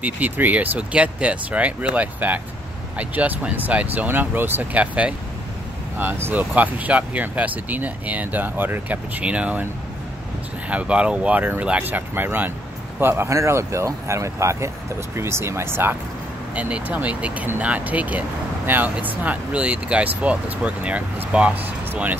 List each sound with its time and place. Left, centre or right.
0.0 s speech: right
5.9 s speech: right
10.7 s speech: centre; by 16.0 s right
16.5 s speech: centre